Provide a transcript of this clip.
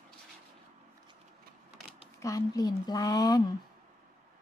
การเปลี่ยนแปลง